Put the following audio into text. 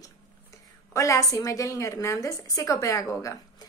Hola, soy Mayelin Hernández, psicopedagoga.